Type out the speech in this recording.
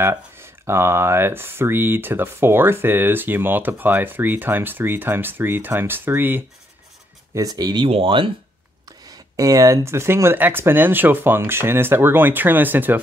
That 3 to the fourth is you multiply 3 times 3 times 3 times 3 is 81. And the thing with exponential function is that we're going to turn this into a